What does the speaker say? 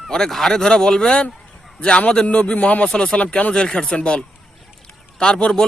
ওরে ঘাড়ে ধরে বলবেন যে আমাদের নবী মোহাম্মদ সাল্লাল্লাহু আলাইহি সাল্লাম কেন জেল খাটছেন বল। তারপর।